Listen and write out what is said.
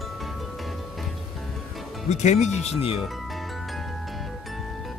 우리 개미 귀신이에요.